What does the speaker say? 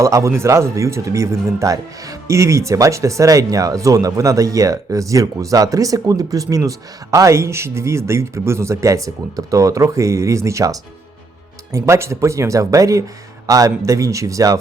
А вони зразу даються тобі в інвентар. І дивіться, бачите, середня зона, вона дає зірку за 3 секунди плюс-мінус, а інші дві дають приблизно за 5 секунд, тобто трохи різний час. Як бачите, потім я взяв Беррі, а Да Вінчі взяв.